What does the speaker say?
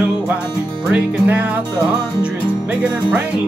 I'd be breaking out the hundreds, making it rain.